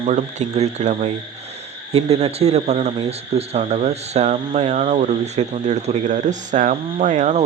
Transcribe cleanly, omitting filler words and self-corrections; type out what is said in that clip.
திங்கட்கிழமை. இன்றைய நற்செய்தியில் பாருங்கள், நம்ம இயேசு கிறிஸ்து ஆண்டவர் செம்மையான ஒரு விஷயத்தை வந்து எடுத்துரைக்கிறாரு. செம்மையான.